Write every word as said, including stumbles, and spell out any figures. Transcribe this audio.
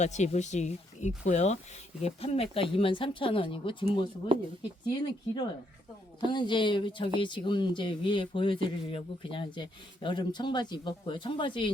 같이 입을 수 있- 있고요. 이게 판매가 이만 삼천 원이고 뒷모습은 이렇게 뒤에는 길어요. 저는 이제 저기 지금 이제 위에 보여드리려고 그냥 이제 여름 청바지 입었고요. 청바지.